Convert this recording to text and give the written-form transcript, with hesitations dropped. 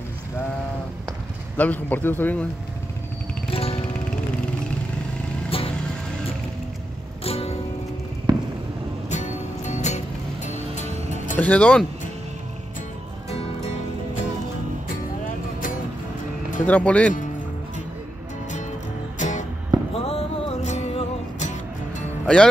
Está. Labios compartidos está bien, güey. Ese don. ¿Qué trampolín? Allá.